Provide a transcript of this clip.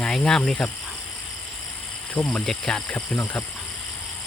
ายงามนี่ครับ ชมบรรยากาศครับพี่น้องครับ